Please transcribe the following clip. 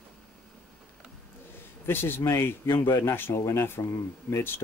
This is my Young Bird National winner from Maidstone.